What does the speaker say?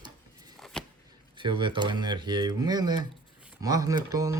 Фіолетова енергія і в мене. Магнетон.